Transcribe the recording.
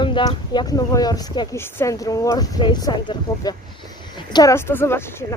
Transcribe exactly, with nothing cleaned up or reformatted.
Wygląda jak nowojorskie jakieś centrum, World Trade Center, chłopie. Zaraz to zobaczycie na